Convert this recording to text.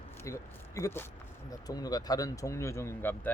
이것도 종류가 다른 종류 중인가 봅니다.